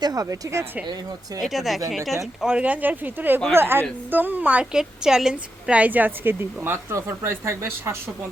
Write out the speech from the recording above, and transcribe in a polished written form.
হবে, ঠিক আছে? এই হচ্ছে এটা দেখেন, এটা অর্গানজার ভিতরে, এগুলো একদম market challenge price আজকে দিব। মাত্র অফার প্রাইস থাকবে 750।